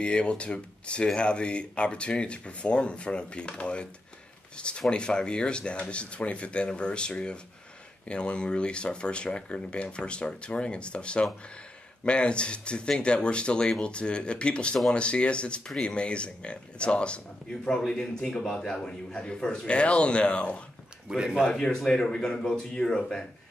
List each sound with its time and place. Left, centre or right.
0.0 s speech: left
21.2 s speech: centre
21.5 s speech: centre